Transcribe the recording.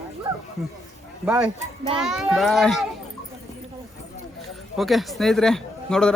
ಬಾಯ್ ಬಾಯ್. Okay ಸ್ನೇಹಿತರೆ, ನೋಡಿದ್ರ.